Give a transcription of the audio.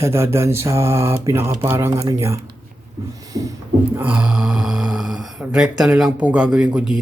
Dadaan sa pinakaparang ano niya. Rekta na lang po gagawin ko dito.